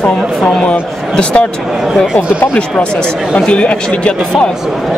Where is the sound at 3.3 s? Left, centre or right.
Left.